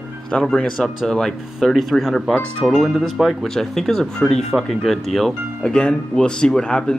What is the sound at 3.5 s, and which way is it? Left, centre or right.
Speech, centre.